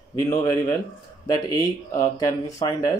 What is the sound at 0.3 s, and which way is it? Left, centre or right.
Speech, centre.